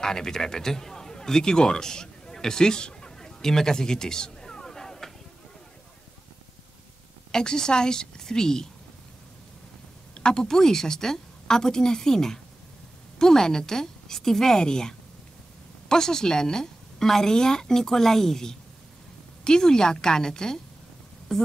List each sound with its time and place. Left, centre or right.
0.0 s speech: centre
7.2 s a woman's voice: centre
10.1 s a woman's voice: centre